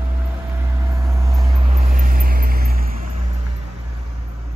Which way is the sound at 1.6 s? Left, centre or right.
Right.